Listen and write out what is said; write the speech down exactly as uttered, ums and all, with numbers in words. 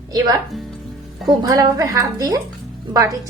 এবার খুব ভালোভাবে হাত দিয়ে বাটির।